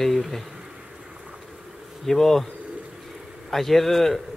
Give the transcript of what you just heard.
Increíble. Llevo ayer.